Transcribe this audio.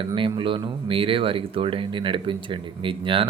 నిర్ణయంలోనూ మీరే వారికి తోడైండి నడిపించండి. మీ జ్ఞానం.